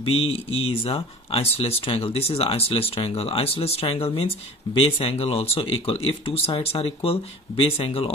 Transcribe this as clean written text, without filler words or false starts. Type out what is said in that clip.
is a isosceles triangle. This is an isosceles triangle. Isosceles triangle means base angle also equal. If two sides are equal, base angle